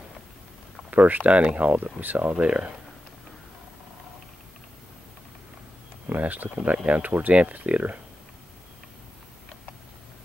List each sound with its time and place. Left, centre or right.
0.8 s speech: right
2.3 s speech: right
6.0 s speech: right